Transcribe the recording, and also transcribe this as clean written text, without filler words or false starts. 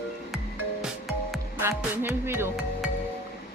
มาคืนให้พี่ดู